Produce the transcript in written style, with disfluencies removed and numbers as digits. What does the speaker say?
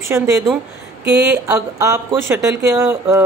दे दूं कि आपको शटल के।